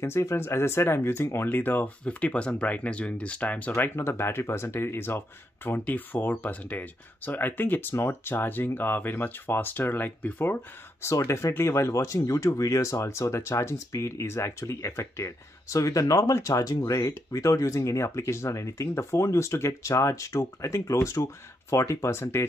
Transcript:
You can see friends, as I said, I'm using only the 50% brightness during this time. So right now the battery percentage is of 24%. So I think it's not charging very much faster like before. So definitely while watching YouTube videos also, the charging speed is actually affected. So with the normal charging rate, without using any applications or anything, the phone used to get charged to, I think, close to 40%